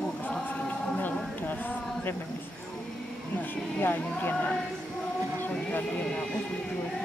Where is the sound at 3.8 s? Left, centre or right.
Left.